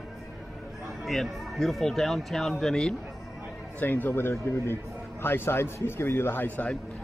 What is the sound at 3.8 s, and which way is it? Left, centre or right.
Speech, left.